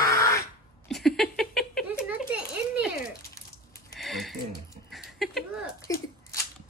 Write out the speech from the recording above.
There's nothing in there. Right there. Look.